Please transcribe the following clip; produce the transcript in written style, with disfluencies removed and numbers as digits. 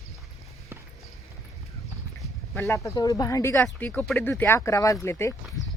म्हणलं आता तेवढी भांडी घासती, कपडे धुते, 11 वाजले ते.